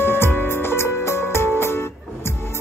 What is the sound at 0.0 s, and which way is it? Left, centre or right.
Music, left.